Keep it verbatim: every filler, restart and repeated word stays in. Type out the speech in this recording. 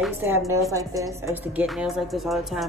I used to have nails like this. I used to get nails like this all the time.